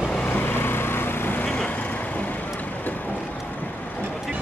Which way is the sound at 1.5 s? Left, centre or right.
Centre.